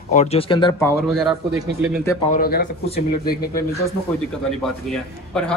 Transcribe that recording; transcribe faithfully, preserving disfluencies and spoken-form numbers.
और जो इसके अंदर पावर वगैरह आपको देखने के लिए मिलते हैं, पावर वगैरह सब कुछ सिमिलर देखने के लिए मिलता है, उसमें कोई दिक्कत वाली बात नहीं है। पर हाँ।